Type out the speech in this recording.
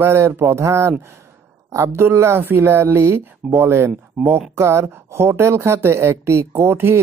প্রধান আবদুল্লাহ ফিলালি বলেন, মক্কার হোটেল খাতে একটি কঠিন।